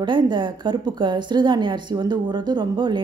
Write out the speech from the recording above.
இந்த கருப்பு சிறுதானிய அரிசி வந்து ஊறுறது ரொம்ப.